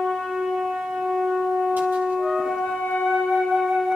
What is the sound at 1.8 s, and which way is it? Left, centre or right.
Shofar, right.